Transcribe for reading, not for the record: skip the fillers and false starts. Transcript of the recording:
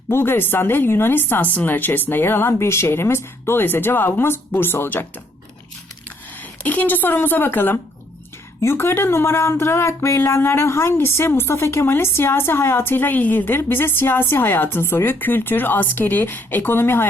Bulgaristan değil, Yunanistan sınırları içerisinde yer alan bir şehrimiz. Dolayısıyla cevabımız Bursa olacaktı. İkinci sorumuza bakalım. Yukarıda numaralandırarak verilenlerden hangisi Mustafa Kemal'in siyasi hayatıyla ilgilidir? Bize siyasi hayatını soruyor. Kültür, askeri, ekonomi hayatı.